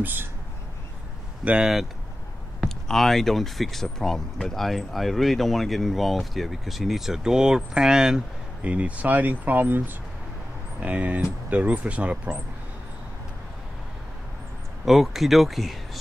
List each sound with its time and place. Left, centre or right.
0.0 s speech: right
1.4 s speech: centre
14.9 s speech: centre